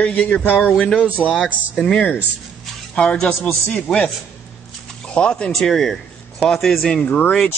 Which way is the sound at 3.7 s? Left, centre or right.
Left.